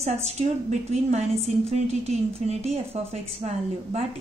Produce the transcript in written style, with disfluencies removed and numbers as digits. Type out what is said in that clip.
Substitute between minus infinity to infinity f of x value, but